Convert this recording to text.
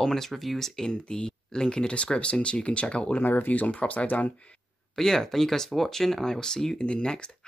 Ominus reviews in the link in the description so you can check out all of my reviews on props I've done. But yeah, thank you guys for watching, and I will see you in the next